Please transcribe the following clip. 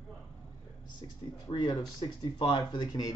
63 out of 65 for the Canadiens.